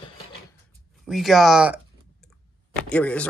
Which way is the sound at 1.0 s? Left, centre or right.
Centre.